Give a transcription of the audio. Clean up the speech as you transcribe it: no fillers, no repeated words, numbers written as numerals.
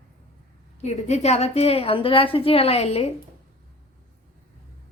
ഇടിച്ച് ചതച്ച് അന്തരാശിച്ച് കളയല്ലേ.